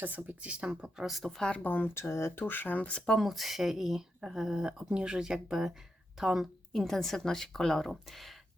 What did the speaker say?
Sobie gdzieś tam po prostu farbą czy tuszem wspomóc się i obniżyć jakby ton, intensywność koloru.